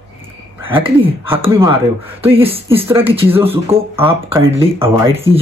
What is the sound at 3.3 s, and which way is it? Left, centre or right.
Speech, centre.